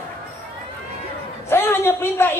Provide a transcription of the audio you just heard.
Saya hanya perintah.